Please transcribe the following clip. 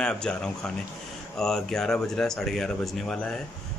मैं अब जा रहा हूँ खाने और 11 बज रहा है, 11:30 बजने वाला है।